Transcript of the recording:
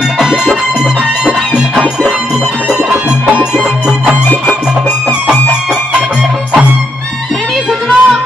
प्रेमी सज्जनों।